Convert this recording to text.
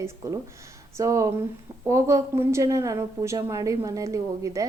High school. So ಹೋಗೋಕೆ ಮುಂಚೆನೇ ನಾನು ಪೂಜೆ ಮಾಡಿ ಮನೆಯಲ್ಲಿ ಹೋಗಿದ್ದೆ.